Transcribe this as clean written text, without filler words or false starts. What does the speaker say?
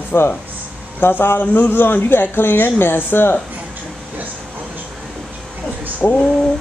For. Cause all the noodles on, you gotta clean that mess up. Ooh.